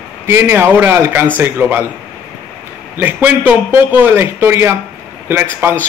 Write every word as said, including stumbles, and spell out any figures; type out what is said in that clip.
Tiene ahora alcance global. Les cuento un poco de la historia de la expansión.